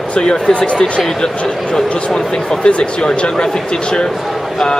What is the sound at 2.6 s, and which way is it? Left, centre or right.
Speech, left.